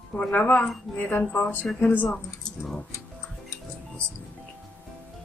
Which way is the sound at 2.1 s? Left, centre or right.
Centre.